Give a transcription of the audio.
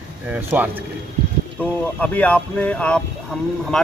स्वार्थ के। तो अभी हमारे।